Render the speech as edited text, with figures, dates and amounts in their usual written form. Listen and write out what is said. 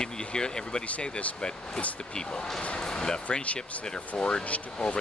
You hear everybody say this, but it's the people. The friendships that are forged over